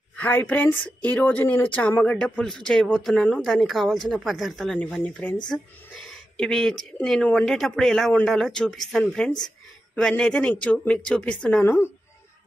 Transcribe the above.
Hi friends, ఈరోజు నేను చామగడ్డ పులుసు చేయబోతున్నాను. దానికి కావాల్సిన పదార్థాలు ఇవన్నీ ఫ్రెండ్స్. ఇవి నేను వండేటప్పుడు ఎలా వండాలో చూపిస్తాను ఫ్రెండ్స్. ఇవన్నీ అయితే మీకు చూపిస్తున్నాను.